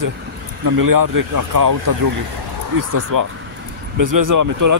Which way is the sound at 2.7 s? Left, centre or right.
Right.